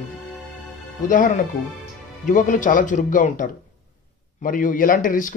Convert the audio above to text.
ఉదాహరణకు యువకులు చాలా చురుగ్గా ఉంటారు మరియు ఎలాంటి రిస్క్.